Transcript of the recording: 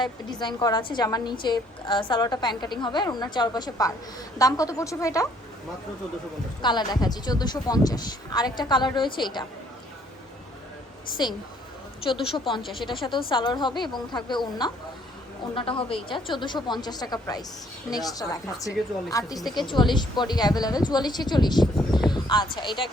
Design করা আছে, জামার নিচে সালোয়ারটা প্যান্ট কাটিং হবে আর ওনার চারপাশে পার। দাম কত পড়ছে ভাই এটা? মাত্র 1450। কালার দেখাচ্ছি, 1450। আরেকটা কালার রয়েছে, এটা সেম 1450। এটার সাথেও সালোয়ার হবে এবং থাকবে ওড়না। ওড়নাটা হবে এইটা, 1450 টাকা প্রাইস। নেক্সটটা দেখাচ্ছি। থেকে 44। 38 থেকে 44 বডি অ্যাভেলেবেল, 44 46। আচ্ছা, এটা।